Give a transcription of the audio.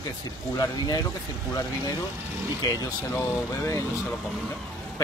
Que circula el dinero, que circula el dinero y que ellos se lo beben, ellos se lo comen, ¿no?